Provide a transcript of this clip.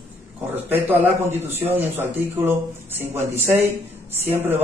Con respecto a la Constitución, en su artículo 56, siempre